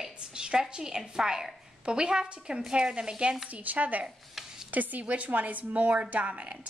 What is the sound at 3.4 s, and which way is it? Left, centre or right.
A woman's voice, right.